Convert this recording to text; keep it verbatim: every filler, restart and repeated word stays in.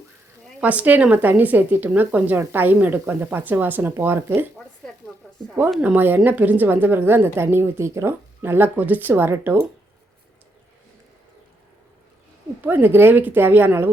ஃபஸ்ட்டே நம்ம தண்ணி சேர்த்திட்டோம்னா கொஞ்சம் டைம் எடுக்கும் அந்த பச்சை வாசனை போகிறக்கு. இப்போது நம்ம எண்ணெய் பிரிஞ்சு வந்த பிறகு தான் அந்த தண்ணி ஊற்றிக்கிறோம். நல்லா கொதித்து வரட்டும். இப்போது இந்த கிரேவிக்கு தேவையான அளவு.